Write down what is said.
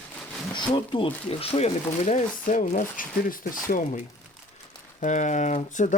Що тут? Якщо я не помиляюсь, це у нас 407. Це.